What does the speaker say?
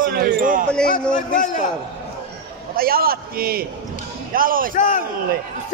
Dublin vispār. Ota jalat kiinni. Jaloista Ulli.